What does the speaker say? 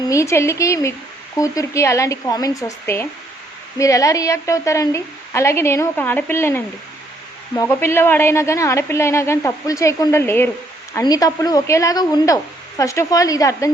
మీ చెల్లికి మీ కూతురికి అలాంటి కామెంట్స్ వస్తే మీరు ఎలా రియాక్ట్ అవుతారండి? అలాగే నేను ఒక ఆడపిల్లనండి. మగపిల్లవాడైనా కానీ ఆడపిల్ల అయినా కానీ తప్పులు చేయకుండా లేరు. అన్ని తప్పులు ఒకేలాగా ఉండవు. First of all ఇది అర్థం.